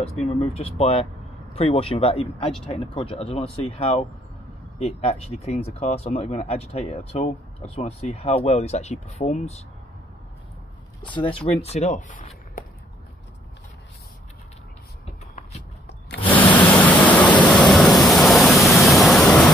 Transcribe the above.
It's been removed just by pre-washing without even agitating the project. I just want to see how it actually cleans the car, so I'm not even going to agitate it at all. I just want to see how well this actually performs. So let's rinse it off.